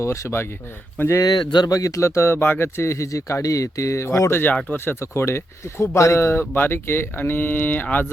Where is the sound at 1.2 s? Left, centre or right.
Left.